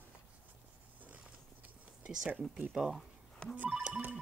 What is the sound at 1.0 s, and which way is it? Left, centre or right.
Biting, right.